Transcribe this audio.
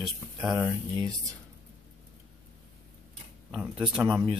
Just add our yeast. This time I'm using